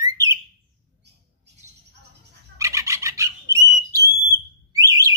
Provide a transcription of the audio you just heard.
(no speech)